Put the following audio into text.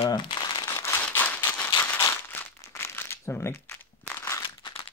Semmonen.